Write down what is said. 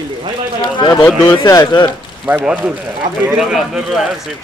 Sir बहुत दूर से आए सर। भाई बहुत दूर से आए। आप अंदर।